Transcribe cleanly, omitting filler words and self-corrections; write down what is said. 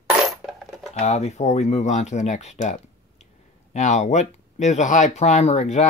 before we move on to the next step. Now, what is a high primer exactly?